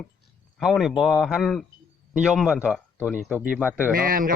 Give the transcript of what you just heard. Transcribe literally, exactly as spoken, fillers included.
เฮานี่บ่ทันนิยมว่าซั่นเถาะตัวนี้ตัวบีมาเตอร์เนาะ แม่นครับ.